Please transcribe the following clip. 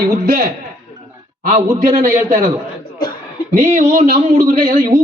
ಹುದ್ದೆ, ಆ ಹುದ್ದೆನ ನಾನು ಹೇಳ್ತಾ ಇರೋದು. ನೀವು ನಮ್ಮ ಹುಡುಗರಿಗೆ.